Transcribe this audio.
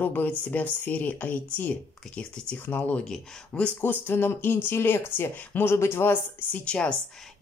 Пробовать себя в сфере IT, каких-то технологий, в искусственном интеллекте. Может быть, вас сейчас.